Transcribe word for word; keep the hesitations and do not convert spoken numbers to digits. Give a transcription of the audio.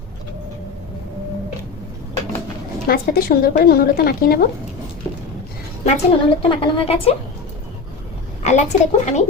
মাছটাতে সুন্দর করে নুন হলুদটা মাখিয়ে নেব। মাছের নুন হলুদটা মাখানো হয়ে গেছে। আর লাগছে দেখুন আমি।